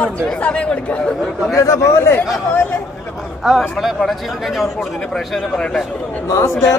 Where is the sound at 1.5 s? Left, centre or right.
Left.